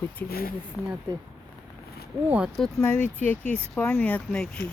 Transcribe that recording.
Хотіла засняти. О, тут навіть якийсь пам'ятник.